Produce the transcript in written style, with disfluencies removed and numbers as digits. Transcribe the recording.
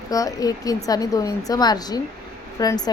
1 inch आणि 2 inch margin front side.